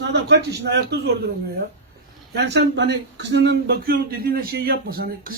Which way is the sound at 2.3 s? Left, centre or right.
Right.